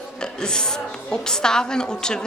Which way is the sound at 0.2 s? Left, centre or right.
Centre.